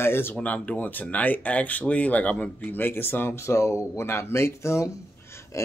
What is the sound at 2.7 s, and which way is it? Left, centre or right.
Speech, left.